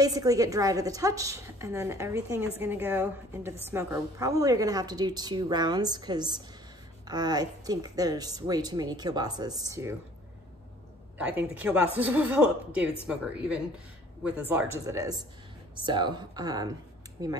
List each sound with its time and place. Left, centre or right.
0.0 s a woman's voice: centre
11.1 s a woman's voice: centre